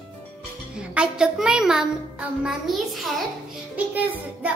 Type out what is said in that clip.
I took my mummy's help because the